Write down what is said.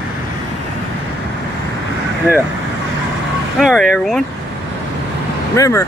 Yeah. All right, everyone. Remember,